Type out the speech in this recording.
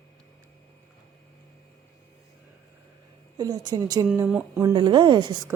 ఇలా చిన్న చిన్న ఉండలుగా వేసేసుకో.